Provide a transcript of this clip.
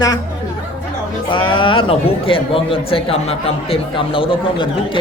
นะ ป้าด เราผูกแขนบ่เงินใส่กำมากำเต็มกำ เราพ่อเงินผูกแข